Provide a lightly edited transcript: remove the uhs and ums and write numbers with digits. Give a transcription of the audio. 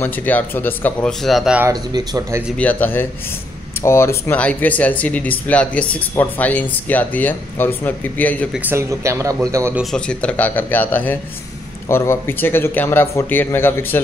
Dimensity 810 का processor आता है, 8 GB 128 GB आता है। और उसमें IPS LCD display आती है, 6.5 इंच की आती है। और उसमें PPI जो पिक्सल जो कैमरा बोलते हैं वो 276 का करके आता है। और वह पीछे का जो कैमरा 48 मेगापिक्सल।